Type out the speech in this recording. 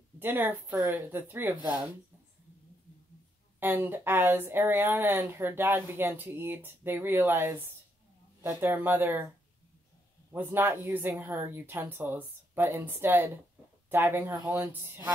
Dinner for the three of them. And as Ariyanna and her dad began to eat, they realized that their mother was not using her utensils, but instead diving her whole